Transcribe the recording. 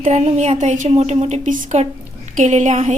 मित्रांनो, मी आता याचे मोठे मोठे पीस कट केलेले आहे.